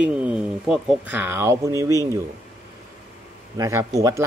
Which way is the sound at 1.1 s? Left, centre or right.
Centre.